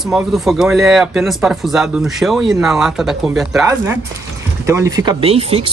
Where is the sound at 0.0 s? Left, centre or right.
Centre.